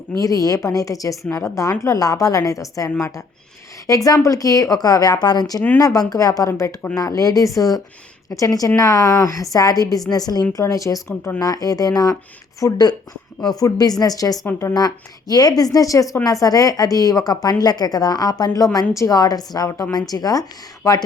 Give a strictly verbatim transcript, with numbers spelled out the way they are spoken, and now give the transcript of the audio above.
మీరు ఏ పని అయితే చేస్తున్నారో దాంట్లో లాభాలు అనేది వస్తాయన్నమాట. ఎగ్జాంపుల్కి ఒక వ్యాపారం, చిన్న బంక్ వ్యాపారం పెట్టుకున్న లేడీస్ చిన్న చిన్న శారీ బిజినెస్లు ఇంట్లోనే చేసుకుంటున్న, ఏదైనా food food business చేసుకుంటున్నా, ఏ బిజినెస్ చేసుకున్నా సరే అది ఒక పని లెక్కే కదా. ఆ పనిలో మంచిగా ఆర్డర్స్ రావటం, మంచిగా వాటి.